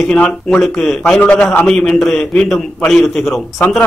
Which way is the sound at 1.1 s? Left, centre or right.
Centre.